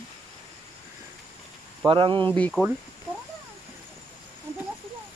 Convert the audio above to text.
Parang Bicol. Tara na. Andun na sila.